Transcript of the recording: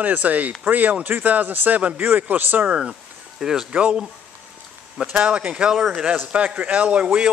It's a pre-owned 2007 Buick Lucerne. It is gold metallic in color. It has a factory alloy wheel.